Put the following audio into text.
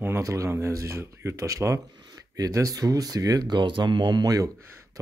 O'rnatilgan, aziz yurtdoshlar. Bu yerda suv, svet, gazdan muammo yo'q.